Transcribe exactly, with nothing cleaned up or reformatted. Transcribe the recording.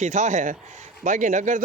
થાય, બાકી નકર.